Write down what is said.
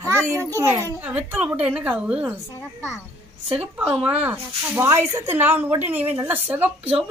அது இருக்குமே. வெத்தலை போட்டு என்ன காவு? சிகப்பாகுமா? வாய் சத்து நான் ஒன்று போட்டு நீ நல்லா சிகப்பு சிவப்பு.